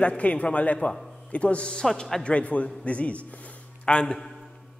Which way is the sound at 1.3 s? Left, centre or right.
Left.